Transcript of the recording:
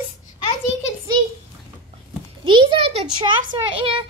As you can see, these are the traps right here.